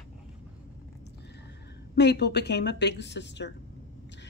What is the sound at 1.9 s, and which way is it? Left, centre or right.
Speech, left.